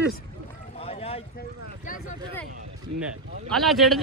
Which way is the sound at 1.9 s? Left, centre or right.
Left.